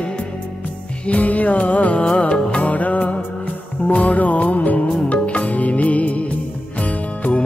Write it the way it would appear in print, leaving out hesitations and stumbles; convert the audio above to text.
হিয়া ভৰা মৰমখিনি।